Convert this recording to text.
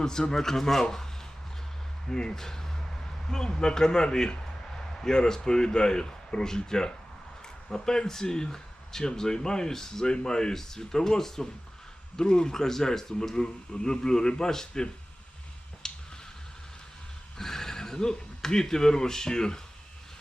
Це на канал. От. Ну, на каналі я розповідаю про життя на пенсії, чим займаюсь. Займаюсь цвітоводством, другим хазяйством, люблю рибачити. Ну, квіти вирощую.